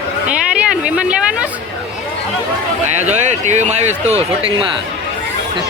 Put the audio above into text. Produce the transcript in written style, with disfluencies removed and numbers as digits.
હે આર્યન, વિમાન લેવાનું છે? અહીંયા જોઈ, ટીવીમાં આવીશ તું શૂટિંગમાં.